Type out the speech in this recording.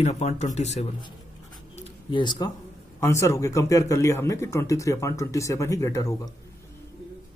Upon 27, ये इसका answer हो गया। कंपेयर कर लिया हमने कि 23 अपॉन 27 ही ग्रेटर होगा।